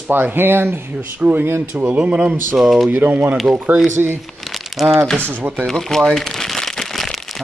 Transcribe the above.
By hand, you're screwing into aluminum, so you don't want to go crazy. This is what they look like.